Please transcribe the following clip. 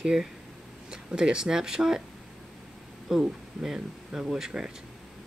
Here, I'll take a snapshot. Oh man, my voice cracked.